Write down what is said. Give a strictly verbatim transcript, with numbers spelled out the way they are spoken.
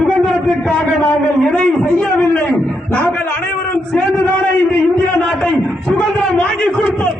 சுதந்திரத்திற்காக நாங்கள் எதை செய்யவில்லை? நாங்கள் அனைவரும் சேர்ந்துதானே இந்த இந்தியா நாட்டை சுதந்திரம் வாங்கி கொடுத்தோம்.